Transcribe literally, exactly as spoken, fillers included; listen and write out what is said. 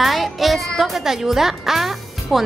Trae esto que te ayuda a poner.